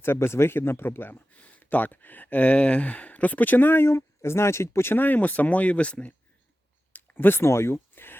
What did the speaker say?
Це безвихідна проблема. Так, розпочинаю, значить, починаємо з самої весни. Весною.